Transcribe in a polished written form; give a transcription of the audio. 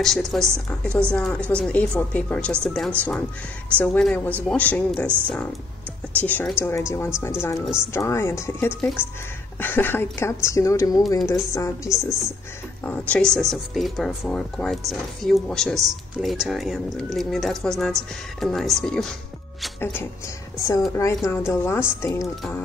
Actually, it was an A4 paper, just a dense one. So when I was washing this t-shirt already, once my design was dry and heat fixed, I kept, you know, removing these pieces, traces of paper for quite a few washes later, and believe me, that was not a nice view. Okay, so right now the last thing